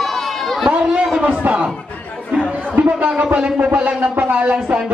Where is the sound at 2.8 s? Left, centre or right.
Right.